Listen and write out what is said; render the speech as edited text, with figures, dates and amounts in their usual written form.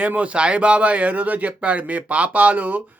మేము సాయిబాబా ఏ రోజో చెప్పాడు, మీ పాపాలు.